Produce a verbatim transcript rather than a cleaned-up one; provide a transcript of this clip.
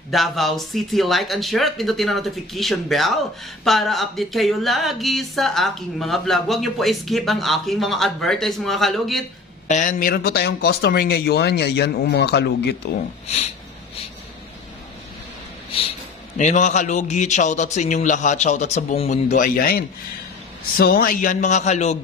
Davao City. Like and share at pindutin ang notification bell para update kayo lagi sa aking mga vlog. Huwag niyo po skip ang aking mga advertise, mga kalugit. And meron po tayong customer ngayon. Ayan oh, mga kalugit oh. Ngayon mga kalugit, shoutout sa inyong lahat, shoutout sa buong mundo. Ayan. So, ayan mga kalugit.